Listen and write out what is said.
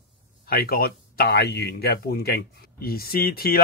係個大圓嘅半徑，而 CT 啦。